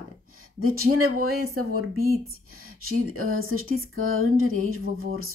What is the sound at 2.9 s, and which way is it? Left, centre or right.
Speech, right.